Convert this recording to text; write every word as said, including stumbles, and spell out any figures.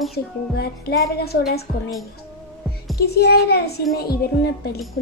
Y jugar largas horas con ellos. Quisiera ir al cine y ver una película.